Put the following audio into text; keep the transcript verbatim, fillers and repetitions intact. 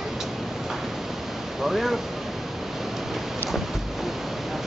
¿Todo bien?